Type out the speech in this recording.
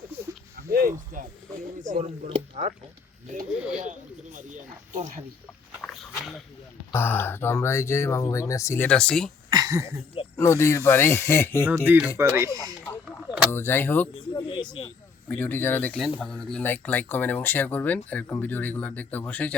গরম গরম ভাত, তরকারি। তো আমরা এই যে মামু ভাগনা সিলেট আছি নদীর পাড়ে। নদীর পাড়ে। তো যাই হোক, ভিডিওটি যারা দেখলেন ভালো লাগলে লাইক, কমেন্ট এবং শেয়ার করবেন। আর এরকম ভিডিও রেগুলার দেখতে অবশ্যই।